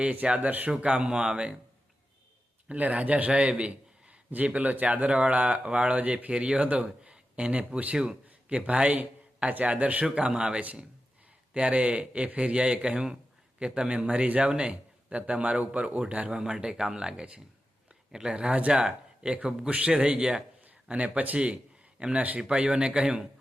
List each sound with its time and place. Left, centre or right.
0.0 s speech: right
2.6 s speech: right
3.6 s a sound: right
4.3 s a man's voice: right
16.4 s speech: centre
20.8 s a man's voice: right